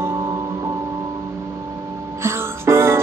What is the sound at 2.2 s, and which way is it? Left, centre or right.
Music, right.